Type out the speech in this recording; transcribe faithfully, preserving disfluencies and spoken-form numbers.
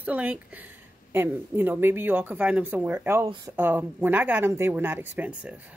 The link, and you know, maybe you all can find them somewhere else. Um, when I got them, they were not expensive.